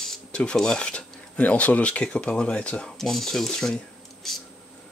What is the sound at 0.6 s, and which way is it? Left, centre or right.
Speech, centre.